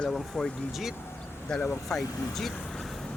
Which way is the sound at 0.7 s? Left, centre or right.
Centre.